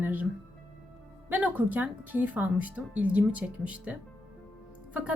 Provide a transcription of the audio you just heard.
Öneririm. Ben okurken keyif almıştım, ilgimi çekmişti. Fakat